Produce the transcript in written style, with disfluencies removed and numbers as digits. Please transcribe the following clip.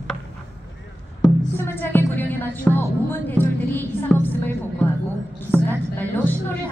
수문장의 구령에 맞추어 오문 대졸들이 이상 없음을 보고하고 기수가 깃발로 신호를.